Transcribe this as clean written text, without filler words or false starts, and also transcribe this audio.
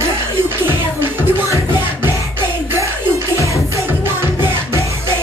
Girl, you can have 'em. You want it that bad, then girl, you can have 'em. Say you want it that bad, then.